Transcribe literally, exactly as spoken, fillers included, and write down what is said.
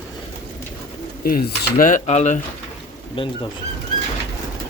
Jest źle, ale będzie dobrze.